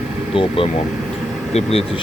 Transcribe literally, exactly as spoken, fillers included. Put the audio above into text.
Топимо. В теплиці.